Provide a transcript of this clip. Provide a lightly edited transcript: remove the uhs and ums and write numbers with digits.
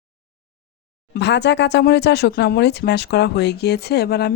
ভাজা কাঁচামরিচ আর শুকনা মরিচ ম্যাশ করা হয়ে গিয়েছে। এবার আমি